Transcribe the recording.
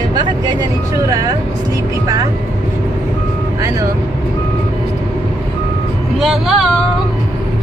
Bakit ganyan itsura? Sleepy pa? Ano? Nga nga!